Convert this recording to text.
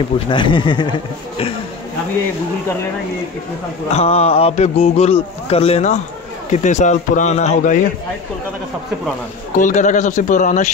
पूछना है। आप ये गूगल कर लेना, ये कितने साल पुराना। हाँ, आप ये गूगल कर लेना कितने साल पुराना होगा ये। शायद कोलकाता का सबसे पुराना। कोलकाता का सबसे पुराना।